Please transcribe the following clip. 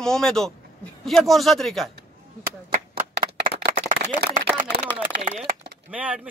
मुंह में दो। ये कौन सा तरीका है? ये तरीका नहीं होना चाहिए। मैं।